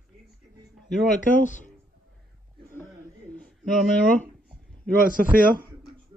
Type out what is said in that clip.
You alright, girls? You alright, Mira? You alright, Sophia?